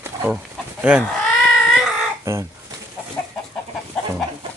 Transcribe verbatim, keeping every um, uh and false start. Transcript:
Oh, ayan. Ayan. Oh.